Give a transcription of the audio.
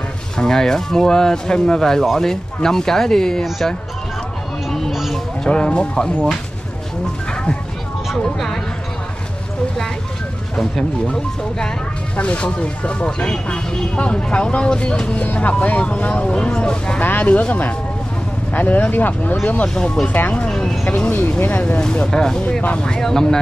Hàng ngày á, mua thêm vài lọ đi, 5 cái đi em trai. Cho mốt khỏi mua. Số gái. Số gái. Còn thêm gì không? Số gái. Sao mình không dùng sữa bột đấy? Không, cháu nó đi học ấy, xong nó uống ba đứa cơ mà. Ba đứa nó đi học, mỗi đứa một hộp buổi sáng cái bánh mì thế là được. Thế à? Con. Năm nay.